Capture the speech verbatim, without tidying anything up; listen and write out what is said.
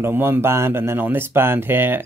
On one band, and then on this band here.